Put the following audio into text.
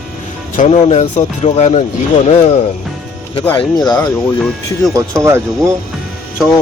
전원에서 들어가는 이거는 별거 아닙니다. 요거 퓨즈 거쳐 가지고 저.